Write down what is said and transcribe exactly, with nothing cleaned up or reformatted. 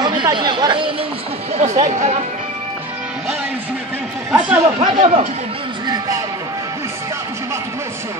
Aumentadinha agora. Consegue, vai lá. Mais um evento Vai, Carlão, vai, Carlão. De Bombeiros Militar do Estado de Mato Grosso.